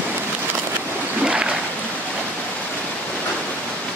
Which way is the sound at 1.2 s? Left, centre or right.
Centre.